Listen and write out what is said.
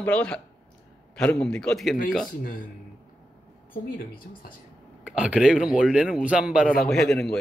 다른 겁니까? 어떻게 됩니까? 프레이시는 폼 이름이죠, 사실. 아, 그래요? 그럼 원래는 우삼바라라고 해야 되는 거예요?